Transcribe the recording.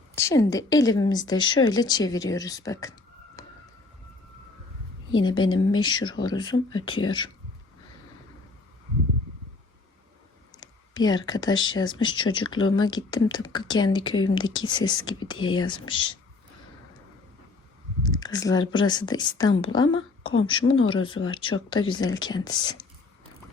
Şimdi elimizde şöyle çeviriyoruz bakın. Yine benim meşhur horozum ötüyor. Bir arkadaş yazmış, çocukluğuma gittim tıpkı kendi köyümdeki ses gibi diye yazmış. Kızlar burası da İstanbul ama komşumun horozu var. Çok da güzel kendisi.